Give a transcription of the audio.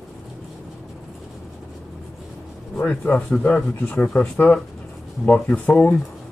Right after that, you're just going to press that, lock your phone.